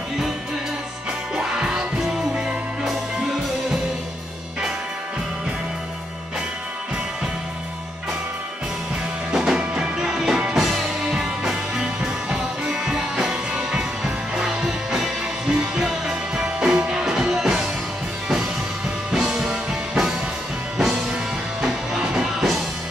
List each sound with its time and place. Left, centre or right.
1.3 s music: centre
9.3 s music: centre
9.6 s music: centre
10.0 s music: centre
19.1 s music: centre